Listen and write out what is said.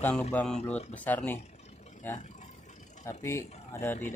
Bukan lubang belut besar nih ya, tapi ada di.